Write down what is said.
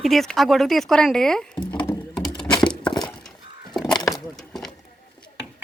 ఇది ఆ గొడుగు తీసుకోరండి.